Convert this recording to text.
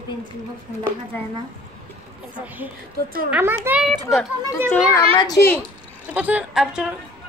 Pencil box দেখা যায় না। তো চলুন আমাদের তো চলুন আমরা তো প্রথমে চলুন।